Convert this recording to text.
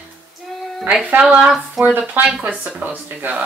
I fell off where the plank was supposed to go.